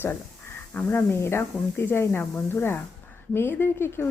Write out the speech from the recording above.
চলো, আমরা মেয়েরা কমতে যাই না বন্ধুরা, মেয়েদেরকে কেউ।